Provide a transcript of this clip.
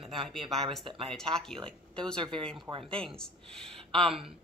There might be a virus that might attack you. Like, those are very important things.